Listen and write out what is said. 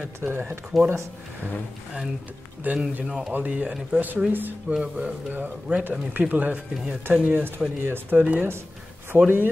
At the headquarters. And then, you know, all the anniversaries were read. I mean, people have been here 10 years, 20 years, 30 years, 40 years.